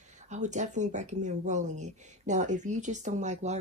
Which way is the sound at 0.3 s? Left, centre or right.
Right.